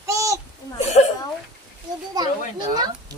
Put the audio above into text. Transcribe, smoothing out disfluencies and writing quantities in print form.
Hindi na.